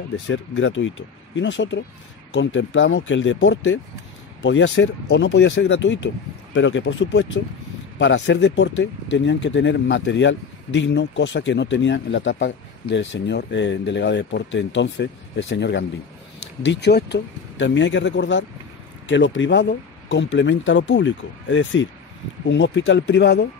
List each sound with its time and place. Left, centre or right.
0.3 s speech: left